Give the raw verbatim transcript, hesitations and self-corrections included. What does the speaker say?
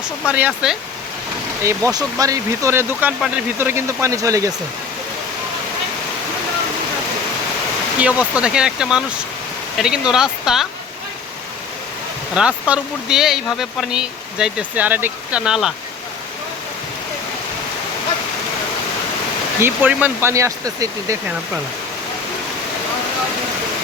বসত বাড়ি আছে, এই বসত বাড়ির ভিতরে দোকানপাটের ভিতরে কিন্তু পানি চলে গেছে। কি অবস্থা দেখেন, একটা মানুষ, এটা কিন্তু রাস্তা, রাস্তার উপর দিয়ে এইভাবে পানি যাইতেছে। আর এটা একটা নালা, কি পরিমাণ পানি আসতেছে একটু দেখেন আপনারা।